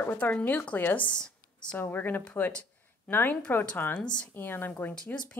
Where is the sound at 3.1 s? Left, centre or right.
Left.